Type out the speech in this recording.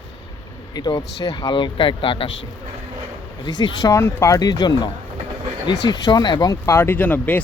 এটা হচ্ছে হালকা একটা আকাশি, রিসিপশন পার্টির জন্য, রিসিপশন এবং পার্টির জন্য বেস্ট।